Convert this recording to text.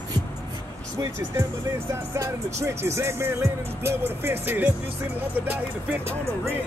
Switches, ambulance outside in the trenches. Black man laying in his blood with a fence in. Nephew seen his uncle die, he defend on the rent.